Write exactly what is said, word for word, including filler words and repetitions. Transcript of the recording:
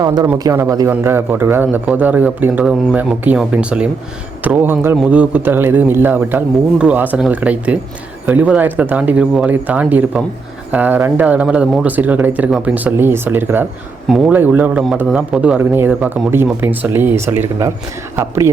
வந்து ஒரு முக்கியமான பதிவு ஒன்றை போட்டிருக்கிறார். அந்த பொது அறிவு அப்படின்றது உண்மை முக்கியம் அப்படின்னு சொல்லியும், துரோகங்கள் முதுகு குத்தல்கள் எதுவும் இல்லாவிட்டால் மூன்று ஆசனங்கள் கிடைத்து எழுபதாயிரத்தை தாண்டி விரும்புவாளை தாண்டி இருப்போம், ரெண்டாவது இடம் அல்லது மூன்று சீர்கள் கிடைத்திருக்கும் அப்படின்னு சொல்லி சொல்லியிருக்கிறார். மூளை உள்ளவர்களிடம் மட்டும்தான் பொது அறிவினை எதிர்பார்க்க முடியும் அப்படின்னு சொல்லி சொல்லியிருக்கிறார். அப்படி.